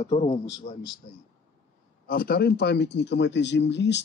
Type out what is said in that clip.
Которого мы с вами стоим. А вторым памятником этой земли.